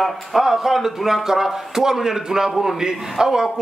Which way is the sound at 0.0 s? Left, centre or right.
Centre.